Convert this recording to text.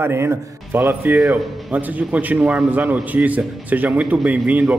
Arena. Fala, fiel, antes de continuarmos a notícia, seja muito bem-vindo ao